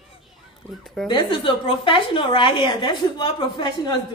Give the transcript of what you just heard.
This is a professional right here. This is what professionals do.